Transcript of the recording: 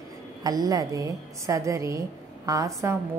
ಅಲ್ಲದೆ ಸದರಿ.